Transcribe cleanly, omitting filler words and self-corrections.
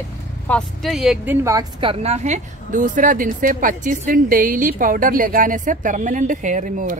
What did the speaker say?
First एक दिन wax करना है, दूसरा दिन से 25 दिन डेली पाउडर लगाने से permanent hair remover.